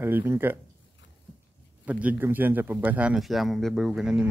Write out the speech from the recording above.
Alibing ka pedsigem silan sa pebpasan na sia mun ba balugan ni.